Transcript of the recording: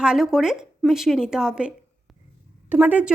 ভালো করে মিশিয়ে নিতে হবে। তোমাদের।